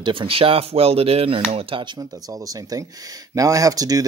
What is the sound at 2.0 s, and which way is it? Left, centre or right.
Speech, right.